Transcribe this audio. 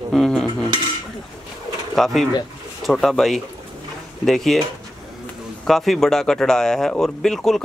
काफ़ी छोटा भाई देखिए, काफ़ी बड़ा कटड़ा आया है और बिल्कुल।